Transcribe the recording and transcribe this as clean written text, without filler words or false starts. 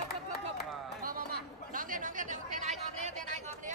មកមកមកដងទៀតដងទៀតទេដៃងគ្នាទេដៃងគ្នា។